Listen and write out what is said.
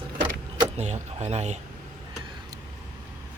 นี่ฮะภายใน